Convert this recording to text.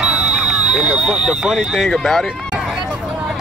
And the funny thing about it.